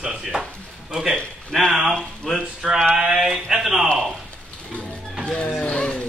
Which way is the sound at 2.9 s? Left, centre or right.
Centre.